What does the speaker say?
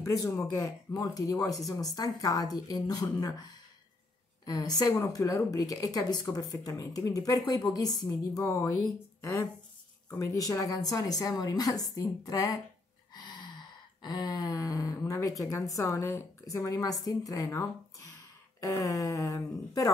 Presumo che molti di voi si sono stancati e non seguono più la rubrica e capisco perfettamente. Quindi per quei pochissimi di voi, come dice la canzone, siamo rimasti in tre, una vecchia canzone, siamo rimasti in tre, no? Però.